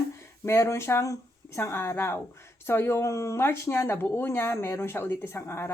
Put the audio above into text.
Meron siyang isang araw. So, yung March niya, nabuo niya, meron siya ulit isang araw.